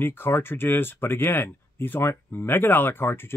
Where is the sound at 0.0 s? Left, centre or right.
Left.